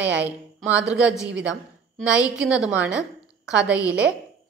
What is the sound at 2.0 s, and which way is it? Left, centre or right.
A woman's voice, centre.